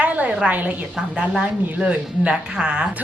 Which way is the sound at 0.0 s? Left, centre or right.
Right.